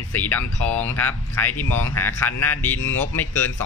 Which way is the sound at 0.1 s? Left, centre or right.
Centre.